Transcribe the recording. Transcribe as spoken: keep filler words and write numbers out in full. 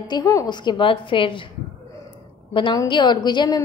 हूँ, उसके बाद फिर बनाऊंगी। और गुजिया में।